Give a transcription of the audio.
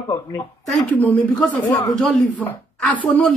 Of me. Thank you, mommy. Because of you, I go just leave am. I for no.